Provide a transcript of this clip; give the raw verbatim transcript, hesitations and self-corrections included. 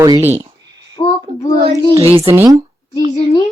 Boldly. Spoke boldly. Reasoning. Reasoning.